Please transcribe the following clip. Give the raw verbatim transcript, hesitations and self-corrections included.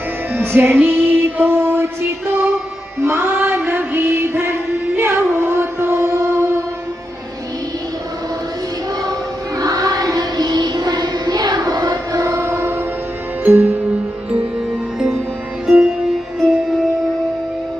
जनितोचितो मानवी धन्य होतो. मानवी धन्य होतो.